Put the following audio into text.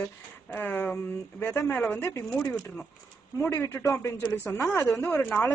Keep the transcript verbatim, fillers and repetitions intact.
விதை மேலே வந்து இப்படி மூடி விட்டுறணும். மூடி விட்டுட்டோம் அப்படின்னு சொல்லி சொன்னால் அது வந்து ஒரு நாலு.